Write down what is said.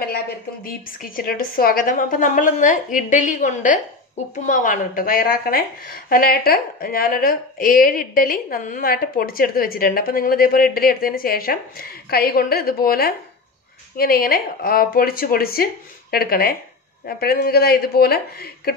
എല്ലാ പേർക്കും ദീപ്സ് കിച്ചണിലോട്ട് സ്വാഗതം. അപ്പം നമ്മളിന്ന് ഇഡ്ഡലി കൊണ്ട് ഉപ്പുമാവാണ് കേട്ടോ തയ്യാറാക്കണേ. അതിനായിട്ട് ഞാനൊരു 7 ഇഡ്ഡലി നന്നായിട്ട് പൊടിച്ചെടുത്ത് വെച്ചിട്ടുണ്ട്. അപ്പം നിങ്ങൾ ഇതേപോലെ ഇഡ്ഡലി എടുത്തതിന് ശേഷം കൈ കൊണ്ട് ഇതുപോലെ ഇങ്ങനെ ഇങ്ങനെ പൊടിച്ച് പൊടിച്ച് എടുക്കണേ. അപ്പോഴേ നിങ്ങൾക്ക് ഇതുപോലെ.